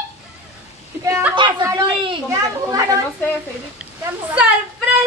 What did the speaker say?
¿Qué vamos a jugar hoy? ¿Qué vamos a jugar hoy? No sé, ¿Qué vamos a jugar? ¡Sorpresa!